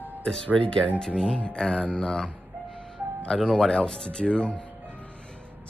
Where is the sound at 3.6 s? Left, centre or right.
Centre.